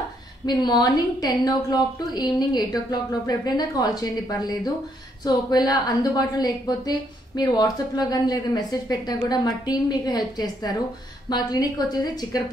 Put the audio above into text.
మీరు morning 10 o'clock to evening 8 o'clock లోపల ఎప్పుడైనా కాల్ చేయండి, పర్లేదు. సో ఒకవేళ అందుబాటులో లేకపోతే మీరు వాట్సాప్లో కానీ లేదా మెసేజ్ పెట్టినా కూడా మా టీం మీకు హెల్ప్ చేస్తారు. మా క్లినిక్ వచ్చేసి చిక్కడపల్లి.